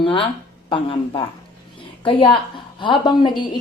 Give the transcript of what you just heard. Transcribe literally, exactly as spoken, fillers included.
Mga pangamba. Kaya habang nag